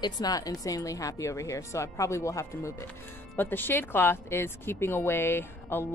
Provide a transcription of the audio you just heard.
It's not insanely happy over here, so I probably will have to move it. But the shadecloth is keeping away a